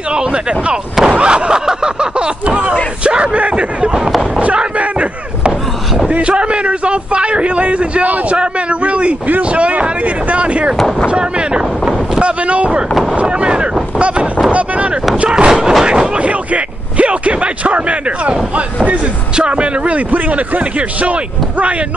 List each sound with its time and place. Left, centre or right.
0.1 s a man's voice: right
2.4 s a man's voice: right
6.1 s a man's voice: right
8.0 s a man's voice: right
8.4 s a man's voice: right
15.2 s speech: right
15.8 s artillery fire: right
16.3 s speech: right
19.3 s a man's voice: right
20.1 s a man's voice: right